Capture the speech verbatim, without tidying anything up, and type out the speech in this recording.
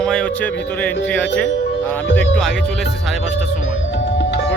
সময় হচ্ছে ভিতরে এন্ট্রি আছে, আর আমি তো একটু আগে চলে এসেছি সাড়ে পাঁচটার সময়। এরপর।